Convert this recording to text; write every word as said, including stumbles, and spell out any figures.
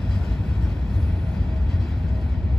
(no speech)